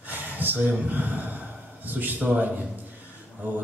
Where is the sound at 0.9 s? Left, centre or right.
Right.